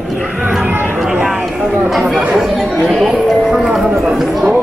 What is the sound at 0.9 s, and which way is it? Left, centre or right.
Music, centre.